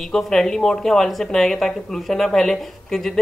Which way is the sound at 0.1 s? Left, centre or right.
Centre.